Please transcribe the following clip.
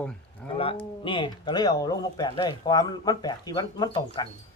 นั่นละนี่ก็เลยเอาลง68เลยเพราะว่ามันแปลกที่มันตรงกัน